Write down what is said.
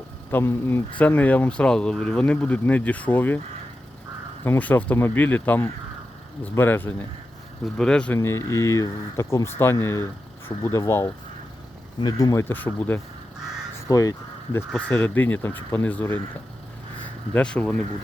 Там ціни, я вам сразу говорю, вони будуть не дешеві, тому що автомобілі там збережені. Збережені і в такому стані, що буде вау. Не думайте, що буде стоїть десь посередині там чи понизу ринка. Дешево не буде.